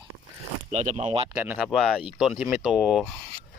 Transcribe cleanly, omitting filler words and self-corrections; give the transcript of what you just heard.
เราจะมาวัดกันนะครับ ว่าอีกต้นที่ไม่โต